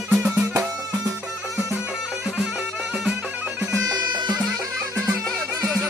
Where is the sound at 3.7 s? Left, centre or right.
Right.